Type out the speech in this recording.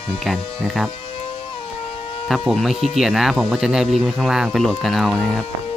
เหมือนกันนะครับ ถ้าผมไม่ขี้เกียจนะ ผมก็จะแนบลิงก์ไว้ข้างล่างไปโหลดกันเอานะครับ